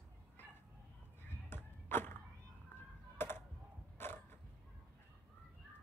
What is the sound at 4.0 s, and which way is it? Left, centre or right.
Mechanisms, left.